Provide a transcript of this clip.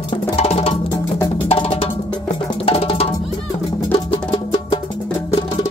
(no speech)